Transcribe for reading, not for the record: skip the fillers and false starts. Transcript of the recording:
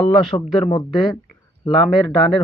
আল্লাহ শব্দের মধ্যে লামের ডানের।